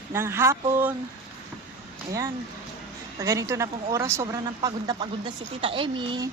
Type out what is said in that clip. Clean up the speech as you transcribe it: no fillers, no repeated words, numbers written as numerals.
Ng hapon. Ayan. Pag ganito na pong oras, sobra ng pagod na pagod na si Tita Emmy.